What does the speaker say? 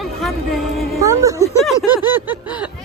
Panda. Panda.